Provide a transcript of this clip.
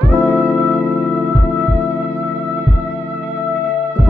(no speech)